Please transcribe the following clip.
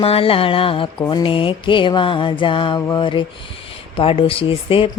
લાળા કોને કેવા જાવ રે? પાડોશી સે.